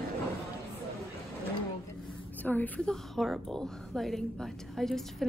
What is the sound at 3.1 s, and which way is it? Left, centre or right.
A woman's voice, centre.